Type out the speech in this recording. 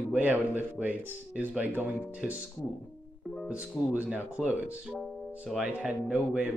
Way I would lift weights is by going to school, but school was now closed, so I had no way of